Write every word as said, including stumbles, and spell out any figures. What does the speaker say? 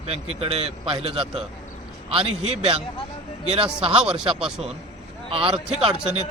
बँकेकडे पाहिलं जातं आणि ही बँक गेल्या सहा वर्षापासून आर्थिक अडचणीत.